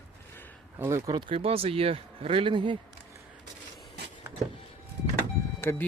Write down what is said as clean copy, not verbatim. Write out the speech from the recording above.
Але у короткої бази є релінги. Кабіна.